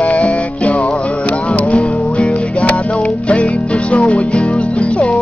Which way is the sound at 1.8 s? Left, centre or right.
Centre.